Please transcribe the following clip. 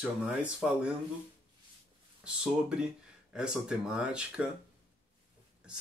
Falando sobre essa temática.